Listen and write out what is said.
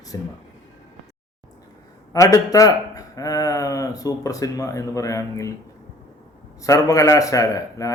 Cinema. അടുത്ത super cinema എന്ന് പറയുകയാണെങ്കിൽ സർവകലാശാല.